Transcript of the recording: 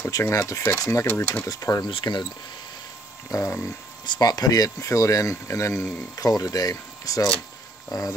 which I'm gonna have to fix. I'm not gonna reprint this part. I'm just gonna spot putty it, fill it in, and then call it a day. So.